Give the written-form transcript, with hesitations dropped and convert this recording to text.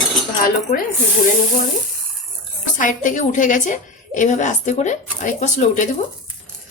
ভালো করে ঘুরে নেবো আমি। সাইড থেকে উঠে গেছে, এইভাবে আস্তে করে আরেক পাশ উঠে দেবো।